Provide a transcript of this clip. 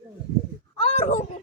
Амар хүүхэн.